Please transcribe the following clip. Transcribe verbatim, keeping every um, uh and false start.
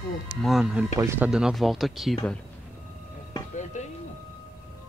Mano, ele pode estar dando a volta aqui, velho. Esperto aí, mano.